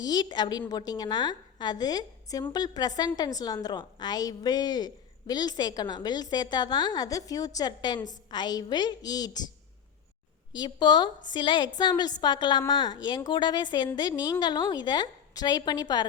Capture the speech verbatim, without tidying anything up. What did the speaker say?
Eat அப்படின்னு போட்டிங்கன்னா அது சிம்பிள் ப்ரெசன்ட் டென்ஸில் வந்துடும். I will, will சேர்க்கணும். வில் சேர்த்தா தான் அது future tense. I will eat. இப்போது சில எக்ஸாம்பிள்ஸ் பார்க்கலாமா? என் கூடவே சேர்ந்து நீங்களும் இதை ட்ரை பண்ணி பாருங்கள்.